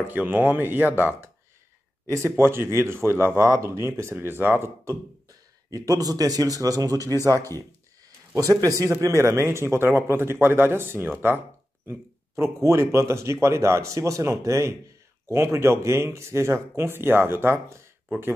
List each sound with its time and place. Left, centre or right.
0.0 s speech: right
2.0 s speech: right
5.7 s speech: right
9.0 s speech: right